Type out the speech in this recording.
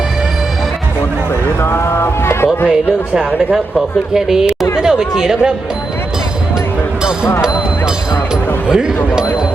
คนเสนา ขออภัยเรื่องฉากนะครับ ขอขึ้นแค่นี้ผมจะได้เวทีแล้วครับ เป็นเจ้าภาพจัดงานประจำปีถวายองค์